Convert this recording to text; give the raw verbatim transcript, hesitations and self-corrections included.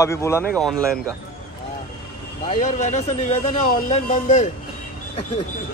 अभी बोला नहीं का ऑनलाइन का? भाई और बहनों से निवेदन है, ऑनलाइन बंद है.